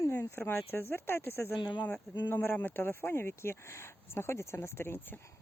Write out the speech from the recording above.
Інформацію звертайтеся за номерами телефонів, які знаходяться на сторінці.